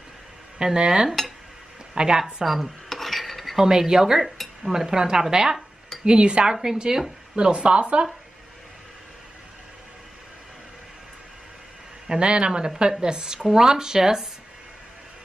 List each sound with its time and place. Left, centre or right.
0.6 s a woman's voice: centre
2.4 s speech: centre
2.9 s filing: centre
3.5 s a woman's voice: centre
12.1 s a woman's voice: right
13.4 s speech: centre